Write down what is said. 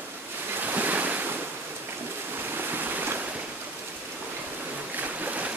(no speech)